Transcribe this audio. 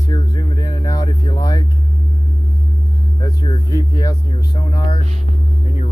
Here, zoom it in and out if you like. That's your GPS and your sonar and your